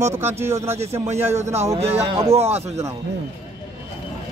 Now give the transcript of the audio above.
महत्वाकांक्षी योजना जैसे मैया योजना हो गया या अबुआ आवास योजना हो गया।